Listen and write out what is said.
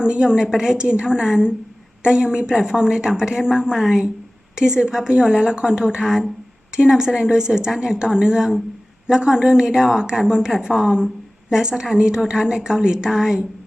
นิยมในประเทศจีนเท่านั้น แต่ยังมีแพลตฟอร์มในต่างประเทศมากมาย ที่ซื้อภาพยนตร์และละครโทรทัศน์ที่นำแสดงโดยเสี่ยวจ้านอย่างต่อเนื่อง ละครเรื่องนี้ได้ออกอากาศบนแพลตฟอร์มและสถานีโทรทัศน์ในเกาหลีใต้